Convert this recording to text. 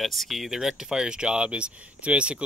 Jet ski. The rectifier's job is to basically